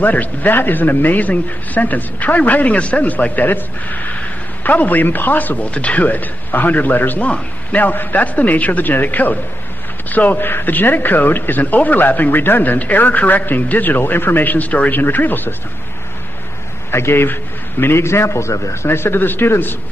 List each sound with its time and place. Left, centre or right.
0.0 s a man's voice: left
16.9 s a man's voice: left